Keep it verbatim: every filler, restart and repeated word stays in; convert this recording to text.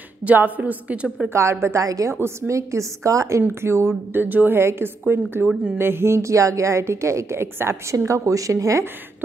या फिर उसके जो प्रकार बताए गए हैं उसमें किसका इंक्लूड जो है, किसको इंक्लूड नहीं किया गया है, ठीक है। एक एक्सेप्शन का क्वेश्चन है। तो।